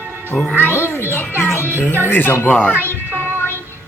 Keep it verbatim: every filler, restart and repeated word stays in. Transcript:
โอ้ยพี่น้องเอ้ยสัมภา ไฟฟอย